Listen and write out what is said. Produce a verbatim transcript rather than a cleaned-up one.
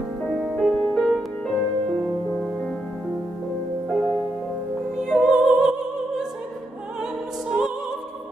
Music and soft.